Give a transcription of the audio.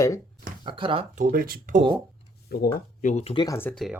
아카라 도어벨 G4 요거 두 개가 한 세트예요.